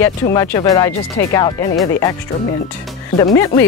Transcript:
Get too much of it, I just take out any of the extra mint. The mint leaves.